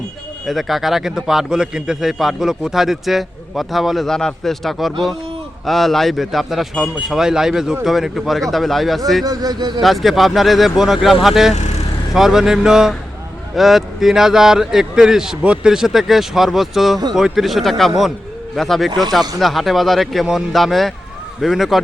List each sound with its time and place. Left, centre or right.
0.4 s a man's voice: centre
9.2 s speech: right
9.8 s a man's voice: centre